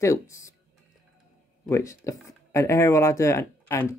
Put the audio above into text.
Stilts, which an aerial ladder and